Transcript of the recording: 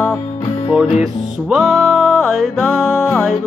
For this wide-eyed.